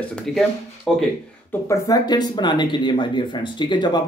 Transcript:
ठीक है, ओके। तो परफेक्ट टेंस बनाने के लिए my dear friends, ठीक है, जब आप